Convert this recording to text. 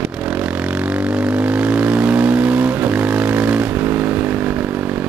(no speech)